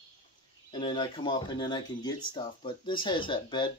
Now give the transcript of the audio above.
And then I come up and then I can get stuff. But this has that bed.